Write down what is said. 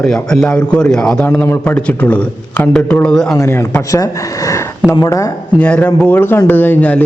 അറിയാം, എല്ലാവർക്കും അറിയാം. അതാണ് നമ്മൾ പഠിച്ചിട്ടുള്ളത്, കണ്ടിട്ടുള്ളത് അങ്ങനെയാണ്. പക്ഷേ നമ്മുടെ ഞരമ്പുകൾ കണ്ടു കഴിഞ്ഞാൽ